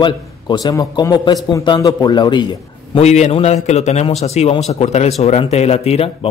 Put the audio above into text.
Igual, cosemos como pespuntando por la orilla. Muy bien, una vez que lo tenemos así, vamos a cortar el sobrante de la tira.